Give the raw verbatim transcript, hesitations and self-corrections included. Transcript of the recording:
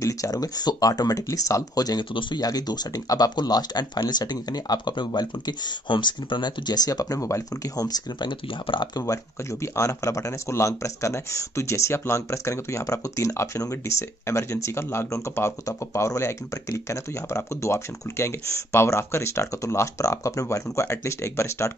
Glitch आ रहे होंगे तो ऑटोमेटिकली सॉल्व हो जाएंगे। तो दोस्तों ये आ गई दो सेटिंग। अब आपको last and final setting करनी है, आपको अपने मोबाइल फोन की होम स्क्रीन पर आना है। तो जैसे आप अपने मोबाइल फोन की होम स्क्रीन पर आएंगे तो यहाँ पर आपके मोबाइल फोन का जो भी ऑन ऑफ वाला बटन है इसको लॉन्ग प्रेस करना है। तो जैसे आप लॉन्ग प्रेस करेंगे तो यहाँ पर आपको तीन ऑप्शन होंगे, डिस इमरजेंसी का, लॉकडाउन का, पावर को। तो आपको पावर वाले आइकन पर क्लिक करना है। तो यहाँ पर आपको दो ऑप्शन खुल के आएंगे, पावर ऑफ का, रिस्टार्ट का। तो लास्ट पर आपको अपने मोबाइल फोन को एटलीस्ट एक बार स्टार्ट।